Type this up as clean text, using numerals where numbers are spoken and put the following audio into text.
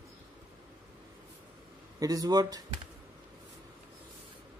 It is what?